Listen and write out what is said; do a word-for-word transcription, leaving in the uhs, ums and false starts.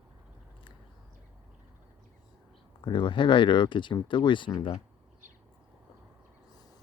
그리고 해가 이렇게 지금 뜨고 있습니다.